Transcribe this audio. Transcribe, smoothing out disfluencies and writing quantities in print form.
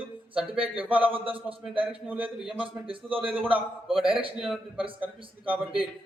సర్టిఫికేట్లు ఇవ్వాలా వద్దా స్పష్టమైన డైరెక్షన్ ఇవ్వలేదు, రియంబర్స్మెంట్ ఇస్తుందో లేదో కూడా ఒక డైరెక్షన్ ఇవ్వాలంటే పరిస్థితి కనిపిస్తుంది. కాబట్టి.